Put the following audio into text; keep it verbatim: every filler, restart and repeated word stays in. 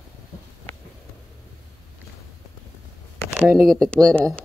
Trying to get the glitter.